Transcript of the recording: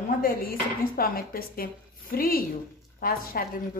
Uma delícia, principalmente para esse tempo frio. Faz chá de